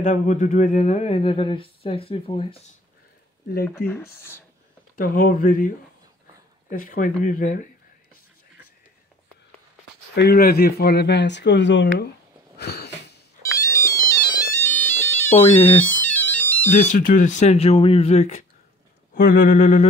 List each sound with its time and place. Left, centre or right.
0.0 s speech: left
3.7 s speech: centre
4.9 s speech: left
6.7 s speech: left
10.1 s speech: left
12.5 s a sound: left
13.4 s ringtone: centre
16.7 s speech: left